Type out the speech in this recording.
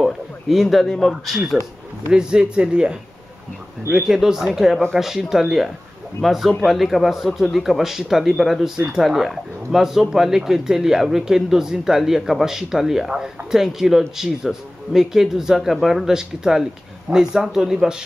In the name of Jesus. Rezetelia. Rekedo zinka yabakashintalia. Mazopa leka basoto lika bashita libarado sintalia. Mazopa lekentelia. Rekendo zintalia kabashitalia. Thank you, Lord Jesus. Mekedu zaka baroda shkitalik. Nezanto liba.